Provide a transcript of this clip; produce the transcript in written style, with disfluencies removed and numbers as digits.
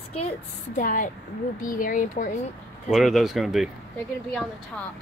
Baskets that will be very important. What are those going to be? They're going to be on the top.